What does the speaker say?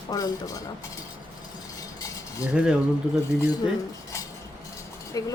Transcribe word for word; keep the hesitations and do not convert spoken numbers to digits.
অনন্তবালা। দেখা যায় অনন্তটা ভিডিওতে। হুম। এগুলো।